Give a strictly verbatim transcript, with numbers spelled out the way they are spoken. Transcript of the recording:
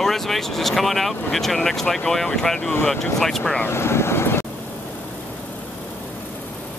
No reservations, just come on out. We'll get you on the next flight going out. We try to do uh, two flights per hour.